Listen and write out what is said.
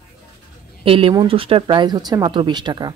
এই lemon জুসটার price হচ্ছে মাত্র 20 টাকা।